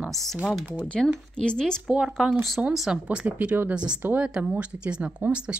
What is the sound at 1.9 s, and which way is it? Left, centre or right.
A woman's voice, centre.